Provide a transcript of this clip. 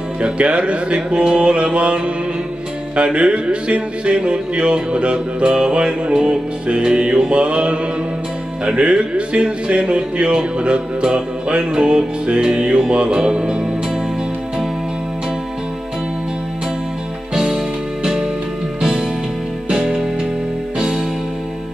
Ja kärsi kuoleman. Hän yksin sinut johdattaa vain luokse Jumalan. Hän yksin sinut johdattaa vain luokse Jumalan.